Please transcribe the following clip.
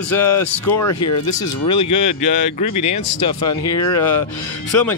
Score here. This is really good. Groovy dance stuff on here. Film and